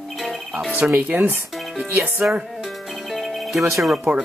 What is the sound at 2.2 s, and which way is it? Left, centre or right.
Speech, right.